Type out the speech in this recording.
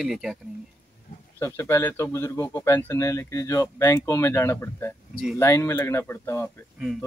लिए क्या करेंगे? सबसे पहले तो बुजुर्गों को पेंशन लेने के लिए जो बैंकों में जाना पड़ता है, जी। लाइन में लगना पड़ता है वहाँ पे, तो।